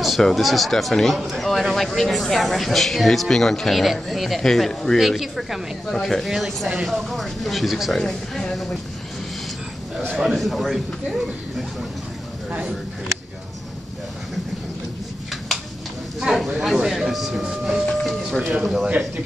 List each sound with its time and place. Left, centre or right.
0.0 s speech: centre
4.9 s speech: centre
5.9 s speech: centre
6.2 s speech: centre
10.1 s speech: centre
12.4 s speech: right
16.2 s speech: centre